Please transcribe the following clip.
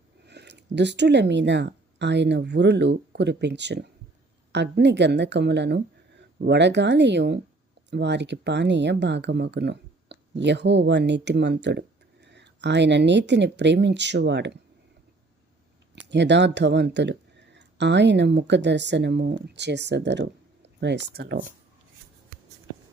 దుష్టుల మీద ఆయన ఉరులు కురిపించును. అగ్ని గంధకములను వడగాలియు వారికి పానీయ భాగమగును. యెహోవా నీతిమంతుడు, ఆయన నీతిని ప్రేమించువాడు. యథార్థవంతులు ఆయన ముఖదర్శనము చేసెదరు. Praise the Lord.